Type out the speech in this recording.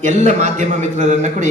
ಎಲ್ಲ ಮಾಧ್ಯಮ ಮಿತ್ರರನ್ನು ಕೂಡ.